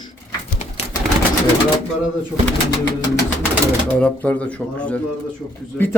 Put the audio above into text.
Araplara da çok güzel verebilirsin. Evet, Araplar da çok güzel. Araplar da çok güzel. Bir